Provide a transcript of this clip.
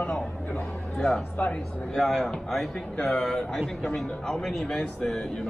Know, Paris. Yeah. I think. I mean, how many events you know?